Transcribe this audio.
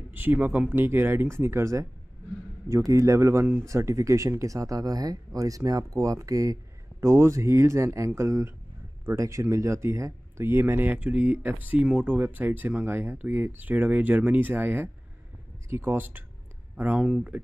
शीमा company के riding sneakers है जो कि लेवल 1 सर्टिफिकेशन के साथ आता है और इसमें आपको आपके toes, heels and ankle protection मिल जाती है। तो ये मैंने actually FC मोटो वेबसाइट से मंगाए हैं, तो ये स्ट्रेट अवे जर्मनी से आए हैं। इसकी कॉस्ट अराउंड